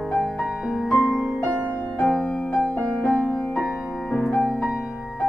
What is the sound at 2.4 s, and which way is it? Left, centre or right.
Music, left.